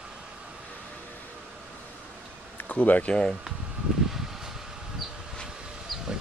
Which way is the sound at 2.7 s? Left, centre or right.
Left.